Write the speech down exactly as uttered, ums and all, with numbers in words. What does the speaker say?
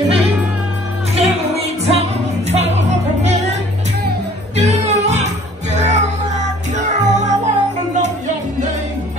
Can we talk for a minute? Girl, girl, girl, I wanna know your name.